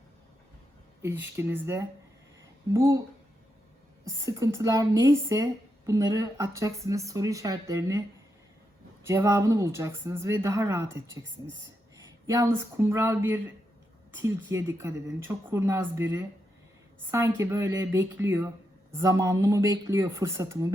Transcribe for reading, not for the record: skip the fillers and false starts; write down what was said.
İlişkinizde. Bu sıkıntılar neyse bunları atacaksınız. Soru işaretlerini, cevabını bulacaksınız ve daha rahat edeceksiniz. Yalnız kumral bir tilkiye dikkat edin. Çok kurnaz biri. Sanki böyle bekliyor. Zamanını mı bekliyor, fırsatı mı?